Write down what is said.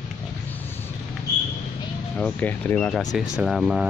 Oke, terima kasih. Selamat.